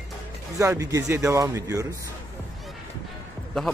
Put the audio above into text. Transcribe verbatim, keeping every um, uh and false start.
Güzel bir geziye devam ediyoruz. Daha